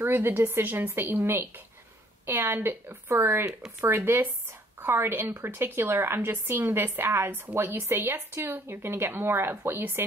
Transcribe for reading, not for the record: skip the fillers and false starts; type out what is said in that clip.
Through the decisions that you make. And for this card in particular, I'm just seeing this as what you say yes to, you're going to get more of. What you say